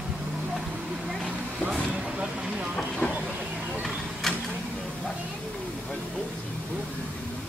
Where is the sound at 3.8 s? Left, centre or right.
Centre.